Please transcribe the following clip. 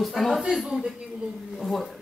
Так, а цей зонд, який уловлює. Вот.